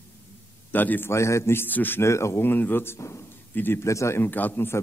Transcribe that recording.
Da die Freiheit nicht so schnell errungen wird, wie die Blätter im Garten.